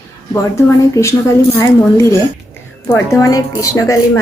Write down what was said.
বর্ধমানের কৃষ্ণকালী মায়ের মন্দিরে, বর্ধমানের কৃষ্ণকালী।